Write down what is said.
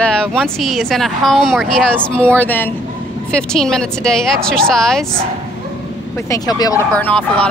Once he is in a home where he has more than 15 minutes a day exercise, we think he'll be able to burn off a lot.